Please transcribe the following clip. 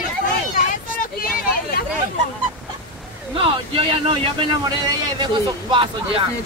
No, yo ya no, ya me enamoré de ella y dejo esos pasos ya.